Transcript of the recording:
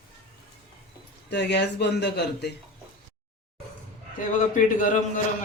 तर गॅस बंद करते. ते बघा, पीठ गरम गरम.